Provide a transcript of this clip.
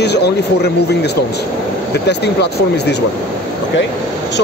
Is only for removing the stones. The testing platform is this one, okay? So.